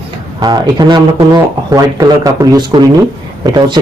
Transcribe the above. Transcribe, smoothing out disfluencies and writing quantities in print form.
এখানে আমরা কোনো হোয়াইট কালার কাপড় ইউজ করিনি, এটা হচ্ছে।